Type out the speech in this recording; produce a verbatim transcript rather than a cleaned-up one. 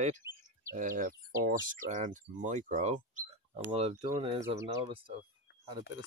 Uh, four strand micro, and what I've done is I've noticed I've had a bit of